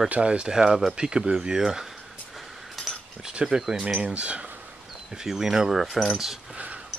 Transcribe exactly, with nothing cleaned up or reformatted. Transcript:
Advertised to have a peekaboo view, which typically means if you lean over a fence.